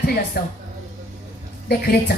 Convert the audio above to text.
틀렸어. 네, 그랬죠.